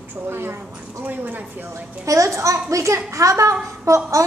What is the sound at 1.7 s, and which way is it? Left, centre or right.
A child's voice, right.